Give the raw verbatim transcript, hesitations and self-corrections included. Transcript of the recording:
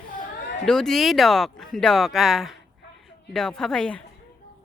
ดูที่ดอกดอกอ่ะ ดอกพระพยา